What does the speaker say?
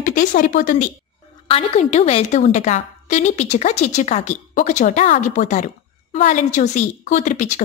కలిపితే సరిపోతుంది అనుకుంటూ వెళ్తూ ఉండగా తుని పిచ్చుక చిచ్చుకాకి ఒకచోట ఆగిపోతారు. వాళ్ళని చూసి కూతురు పిచ్చుక.